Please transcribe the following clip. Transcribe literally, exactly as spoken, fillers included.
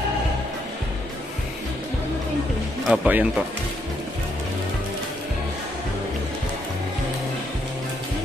Opo, yan po.